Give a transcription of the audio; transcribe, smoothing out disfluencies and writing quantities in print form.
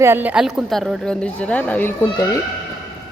ಅಲ್ಲಿ ಕುಂತಾರ ನೋಡ್ರಿ ಒಂದಿಷ್ಟು ಜನ, ನಾವು ಇಲ್ಲಿ ಕುಂತೇವಿ.